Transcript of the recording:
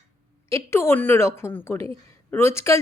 একটু অন্য রকম করে। রোজকাল।